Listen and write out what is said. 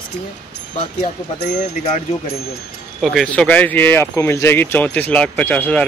की है, बाकी आपको पता ही है रिगार्ड जो करेंगे। Okay so guys ये आपको मिल जाएगी 34,50,000।